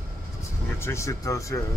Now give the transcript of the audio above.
Najczęściej to się